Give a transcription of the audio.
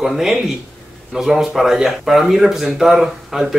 Con él y nos vamos para allá. Para mí representar al Perú.